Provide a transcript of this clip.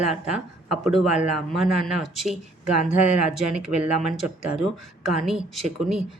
అప్పుడు వాళ్ళ అమ్మ నాన్న వచ్చి గాంధార రాజ్యానికి వెళ్దామని చెప్తారు. కానీ శకుని.